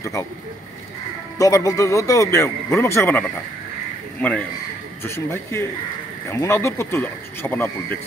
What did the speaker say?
খাও। তো আবার বলতো ও তো গরুর মাংস খাবো না বেটা। মানে জসিম ভাইকে এমন আদর করতো স্বপনা আপুর। দেখছি।